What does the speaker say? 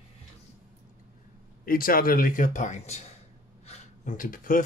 It's Ciderliquor pint. And to be perfectly